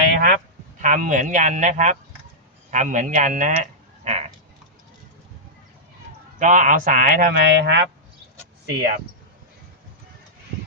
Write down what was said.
ครับทำเหมือนกันนะครับ ทำเหมือนกันนะฮะ ก็เอาสายทำไมครับ เสียบ